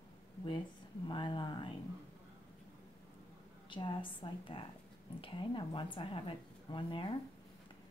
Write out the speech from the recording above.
with my line, just like that. Okay, now once I have it on there,